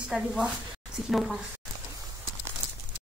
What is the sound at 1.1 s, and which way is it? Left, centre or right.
Speech, centre.